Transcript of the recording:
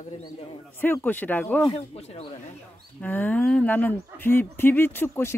그랬는데. 새우꽃이라고? 새우꽃이라고 그러네. 아, 나는 비비추꽃이.